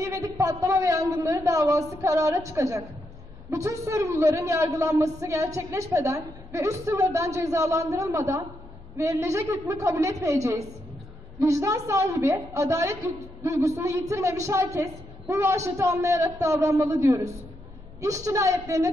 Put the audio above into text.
İvedik patlama ve yangınları davası karara çıkacak. Bütün sorumluların yargılanması gerçekleşmeden ve üst sınırdan cezalandırılmadan verilecek hükmü kabul etmeyeceğiz. Vicdan sahibi, adalet duygusunu yitirmemiş herkes bu vahşeti anlayarak davranmalı diyoruz. İş cinayetlerine